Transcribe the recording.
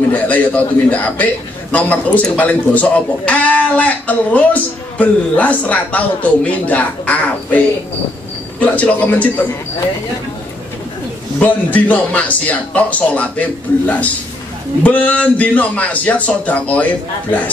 Tumindak elek ya tau tumindak apik. Nomor telu sing paling bosok apa? Elek terus belas ra tau tumindak apik. Kuwi lak cilaka mencit to. Ben dina maksiat tok salate belas. Ben dina maksiat sedekahe blas.